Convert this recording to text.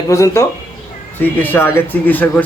পর্যন্ত? চিকিৎসা আগে চিকিৎসা করছি।